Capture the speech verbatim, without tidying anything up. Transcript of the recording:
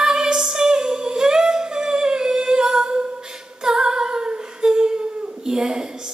I see, oh, darling, yes.